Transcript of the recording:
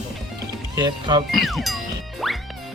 เผ็ดครับ